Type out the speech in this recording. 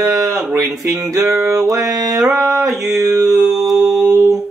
Green finger, where are you?